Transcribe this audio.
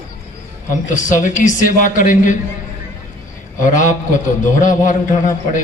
हम तो सबकी सेवा करेंगे और आपको तो दोहरा भार उठाना पड़ेगा।